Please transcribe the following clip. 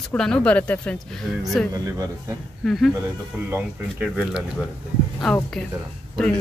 ಕೂಡ ಬರುತ್ತೆ ಫ್ರೆಂಡ್ಸ್. ನಲ್ಲಿ ಬರುತ್ತೆ. ಆಮೇಲೆ ಇದು full long printed veil ನಲ್ಲಿ ಬರುತ್ತೆ. ಈ ತರ.